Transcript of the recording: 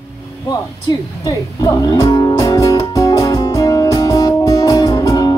1, 2, 3, 4.